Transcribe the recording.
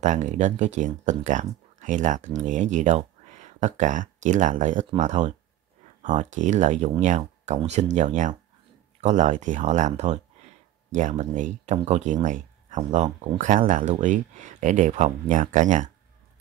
Ta nghĩ đến cái chuyện tình cảm hay là tình nghĩa gì đâu. Tất cả chỉ là lợi ích mà thôi. Họ chỉ lợi dụng nhau, cộng sinh vào nhau. Có lợi thì họ làm thôi. Và mình nghĩ trong câu chuyện này, Hồng Loan cũng khá là lưu ý để đề phòng nhà cả nhà.